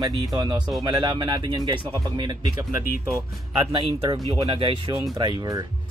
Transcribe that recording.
Dito, no. So malalaman natin yan guys, no, kapag may nag-pick up na dito at na-interview ko na guys yung driver.